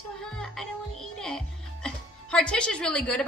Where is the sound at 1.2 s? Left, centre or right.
Centre.